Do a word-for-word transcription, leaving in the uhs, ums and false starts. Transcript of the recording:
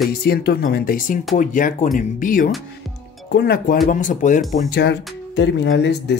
seiscientos noventa y cinco ya con envío, con la cual vamos a poder ponchar terminales de